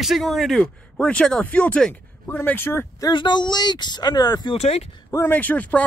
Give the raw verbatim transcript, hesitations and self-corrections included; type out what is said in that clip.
Next thing we're gonna do, we're gonna check our fuel tank. We're gonna make sure there's no leaks under our fuel tank. We're gonna make sure it's proper.